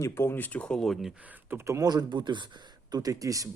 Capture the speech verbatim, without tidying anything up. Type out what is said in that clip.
Повністю холодні. Тобто можуть бути тут якісь.